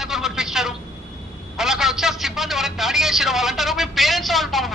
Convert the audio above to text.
కొట్టించారు. వాళ్ళు అక్కడ వచ్చిన సిబ్బంది వాళ్ళకి దాడి చేసారు. వాళ్ళు అంటారు మేము పేరెంట్స్ అంటాము.